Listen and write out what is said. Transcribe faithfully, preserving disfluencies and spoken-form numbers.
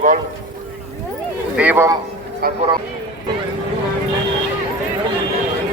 தீபம், கற்பூரம்.